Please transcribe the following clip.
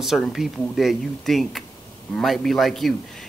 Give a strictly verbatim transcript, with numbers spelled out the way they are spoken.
Certain people that you think might be like you.